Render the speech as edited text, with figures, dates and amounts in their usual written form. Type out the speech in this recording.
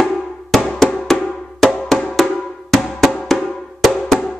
(no speech)